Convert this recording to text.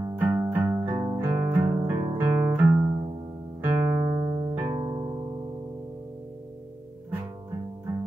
(no speech)